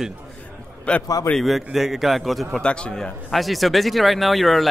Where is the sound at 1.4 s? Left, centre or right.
Centre.